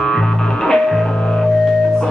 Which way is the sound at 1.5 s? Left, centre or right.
Centre.